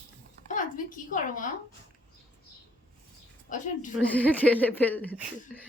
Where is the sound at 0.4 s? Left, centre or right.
Left.